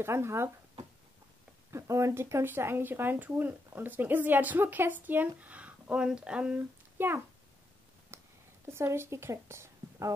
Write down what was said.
Dran habe. Und die könnte ich da eigentlich reintun. Und deswegen ist es ja ein Schmuckkästchen. Und ja, das habe ich gekriegt. Auch.